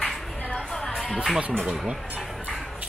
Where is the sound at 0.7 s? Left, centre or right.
Centre.